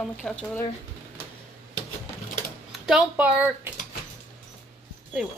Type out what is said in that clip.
On the couch over there. Don't bark. They will.